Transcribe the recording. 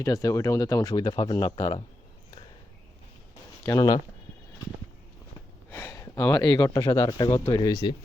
আছে ওইটার মধ্যে তেমন সুবিধা পাবেন না আপনারা। কেননা আমার এই ঘরটার সাথে আরেকটা ঘর তৈরি হয়েছে।